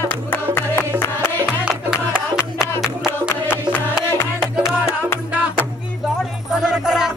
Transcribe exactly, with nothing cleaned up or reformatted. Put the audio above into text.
دوروں کرے اشارے عینک والا منڈا، دوروں کرے اشارے عینک والا منڈا۔ کی داڑھی کلر کرا۔